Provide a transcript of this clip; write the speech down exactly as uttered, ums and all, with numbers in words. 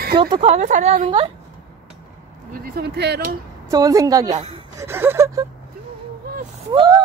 그것도 과학을 잘해야 하는 걸? 무지 상태로. 좋은 생각이야.